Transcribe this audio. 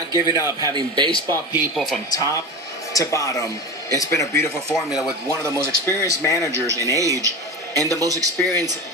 Giving up, having baseball people from top to bottom. It's been a beautiful formula with one of the most experienced managers in age and the most experienced.